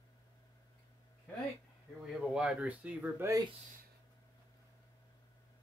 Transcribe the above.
Okay, here we have a wide receiver base.